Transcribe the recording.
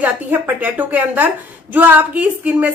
जाती है पटेटो के अंदर, जो आपकी स्किन में।